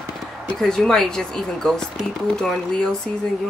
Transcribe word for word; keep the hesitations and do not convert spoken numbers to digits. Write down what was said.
Because you might just even ghost people during Leo season. You